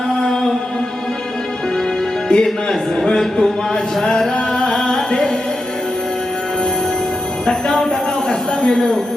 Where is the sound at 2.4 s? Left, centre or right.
Centre.